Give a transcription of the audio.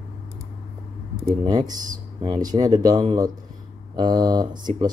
Di next. Nah, di sini ada download C++